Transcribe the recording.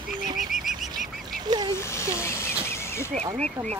Leuk. Hoeveel ander kan.